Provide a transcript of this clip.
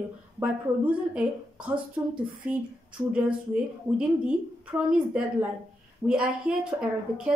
By producing a costume to fit children's wear within the promised deadline. We are here to eradicate.